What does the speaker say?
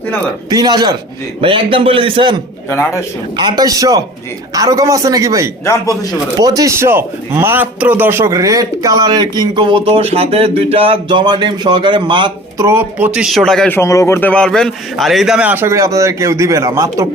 3000। 3000। জি। ভাই, একদম বলে দিছেন। 2800। 2800। জি। আরো কম আছে নাকি ভাই? যান, 2500 করে। 2500 মাত্র দর্শক, রেড কালারের কিং কবুতর, সাথে দুইটা জমা ডিম সহকারে মাত্র 2500 টাকায় সংগ্রহ করতে পারবেন। আর এই দামে আশা করি আপনাদের কেউ দিবে না, মাত্র।